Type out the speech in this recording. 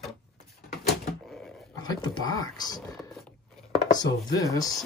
I like the box. So this